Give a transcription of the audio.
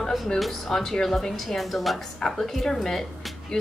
Of mousse onto your Loving Tan Deluxe applicator mitt.